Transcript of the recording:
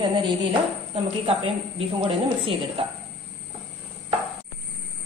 എന്ന രീതിയിൽ നമുക്ക് ഈ കപ്പയും ബീഫും കൂടെ ഒന്ന് മിക്സ് ചെയ്തെടുക്കാം.